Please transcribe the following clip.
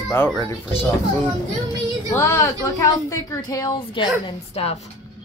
About ready for soft food. Look how thick her tail's getting and stuff.